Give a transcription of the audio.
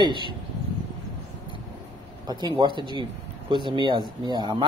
Para quem gosta de coisas meia amargas.